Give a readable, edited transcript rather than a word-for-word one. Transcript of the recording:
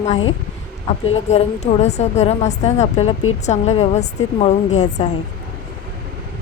आहे. आपल्याला गरम, थोडंसं गरम असताना आपल्याला पीठ चांगलं व्यवस्थित मळून घ्यायचं आहे.